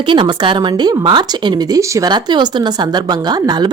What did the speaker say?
నమస్కారం అండి. మార్చి 8 శివరాత్రి వస్తున్న సందర్భంగా 40